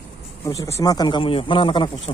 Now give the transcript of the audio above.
Nggak bisa dikasih makan kamu ya. Mana anak-anak?